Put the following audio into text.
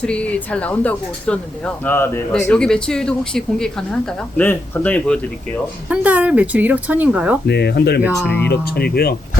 매출이 잘 나온다고 들었는데요. 아, 네, 맞습니다. 여기 매출도 혹시 공개 가능할까요? 네, 간단히 보여드릴게요. 한 달 매출 1억 1천인가요? 네, 한 달 매출이 1억 1천이고요.